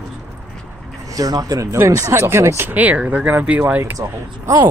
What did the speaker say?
They're not going to notice. They're not going to care. They're going to be like, It's a holster. Oh.